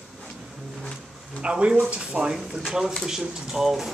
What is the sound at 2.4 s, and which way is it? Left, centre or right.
Speech, centre.